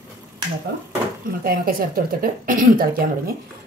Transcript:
അപ്പോൾ നമ്മൾ തേങ്ങയൊക്കെ ചേർത്ത് കൊടുത്തിട്ട് തിളയ്ക്കാൻ തുടങ്ങി.